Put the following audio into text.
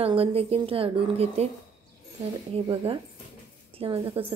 अंगण देखील झाडून घेते. तर हे बघा, इथला माझा कचरा.